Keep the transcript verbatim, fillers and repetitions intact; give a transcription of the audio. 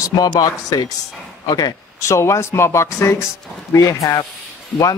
Small box six. Okay, so one small box six, we have one.